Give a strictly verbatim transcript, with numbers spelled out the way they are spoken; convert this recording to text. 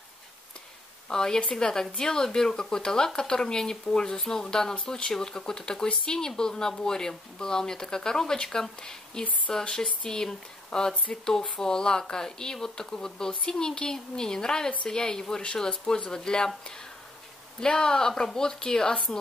Я всегда так делаю, беру какой-то лак, которым я не пользуюсь, но в данном случае вот какой-то такой синий был в наборе. Была у меня такая коробочка из шести цветов лака, и вот такой вот был синенький, мне не нравится, я его решила использовать для, для обработки основы.